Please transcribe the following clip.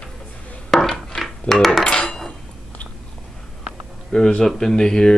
That goes up into here.